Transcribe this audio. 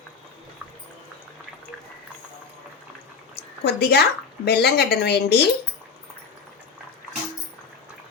కొద్దిగా బెల్లం గడ్డను వేయండి.